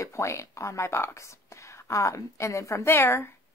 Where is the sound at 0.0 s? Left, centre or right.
Left.